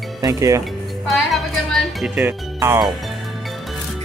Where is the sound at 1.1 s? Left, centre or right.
Centre.